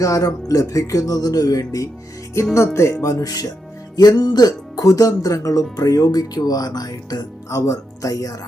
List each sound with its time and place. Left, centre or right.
0.0 s speech: left
2.7 s speech: left
7.5 s speech: left